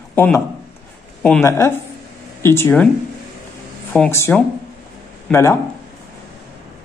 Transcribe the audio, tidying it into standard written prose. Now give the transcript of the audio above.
On a f est une fonction مالها؟